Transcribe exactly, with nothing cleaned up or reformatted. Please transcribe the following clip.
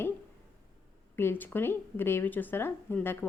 పీల్చుకుని గ్రేవీ చూసారా, ఇందాక.